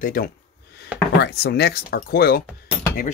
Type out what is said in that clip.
They don't. All right, so next, our coil. Every